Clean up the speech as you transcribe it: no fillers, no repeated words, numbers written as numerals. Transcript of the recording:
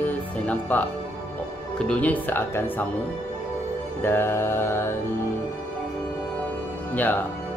Saya nampak keduanya seakan sama dan ya.